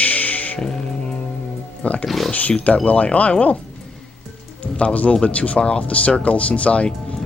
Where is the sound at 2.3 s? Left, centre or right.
Left.